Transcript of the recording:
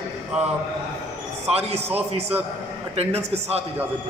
सारी 100% अटेंडेंस के साथ इजाज़त दी।